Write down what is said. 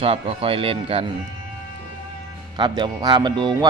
ชอบก็ค่อยเล่นกัน ครับเดี๋ยวผมพามาดูงวด